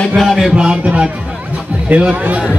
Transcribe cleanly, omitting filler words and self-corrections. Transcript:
ජයග්‍රහණය ප්‍රාර්ථනා ඒවත්.